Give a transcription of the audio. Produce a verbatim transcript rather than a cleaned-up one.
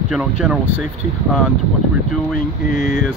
You know, general safety. And what we're doing is